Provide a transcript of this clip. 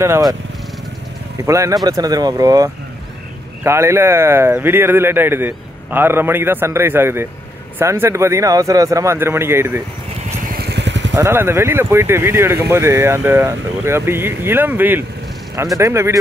அவர். இப்போலாம் என்ன பிரச்சனை தெரியுமா ப்ரோ, காலையில் விடியறது லேட் ஆகிடுது. 6:30 மணிக்கு தான் சன்ரைஸ் ஆகுது. சன்செட் பார்த்தீங்கன்னா அவசர அவசரமாக 5:30 மணிக்கு ஆகிடுது. அதனால் அந்த வெளியில் போயிட்டு வீடியோ எடுக்கும்போது அந்த அந்த ஒரு அப்படி இளம் வெயில் அந்த டைமில் வீடியோ.